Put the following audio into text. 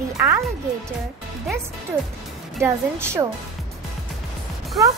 The alligator, this tooth doesn't show.